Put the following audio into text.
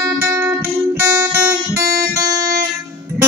(no speech)